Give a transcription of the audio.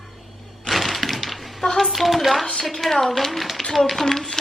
Daha sonra şeker aldım. Torku'nun.